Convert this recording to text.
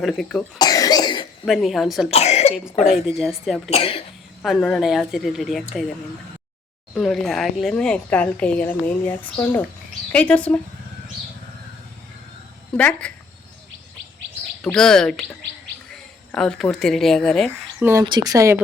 ಮಾಡಬೇಕು. ಬನ್ನಿ, ಅವ್ನು ಸ್ವಲ್ಪ ಕೆಮ್ಮು ಕೂಡ ಇದೆ, ಜಾಸ್ತಿ ಆಗ್ಬಿಟ್ಟಿದೆ. ಅವ್ನು ನೋಡೋಣ ಯಾವ ಥರ ರೆಡಿ ಆಗ್ತಾ ಇದ್ದಾನೆ ಅಂತ. ನೋಡಿ, ಆಗಲೇ ಕಾಲು ಕೈಗೆಲ್ಲ ಮೆಹಂದಿ ಹಾಕ್ಸ್ಕೊಂಡು, ಕೈ ತೋರ್ಸಮ್ಮ, ಬ್ಯಾಕ್, ಗುಡ್. ಅವ್ರು ಪೂರ್ತಿ ರೆಡಿ ಆಗಾರೆ. ಇನ್ನು ನಮ್ಮ ಚಿಕ್ಕ ಸಾಹೇಬ್ರು.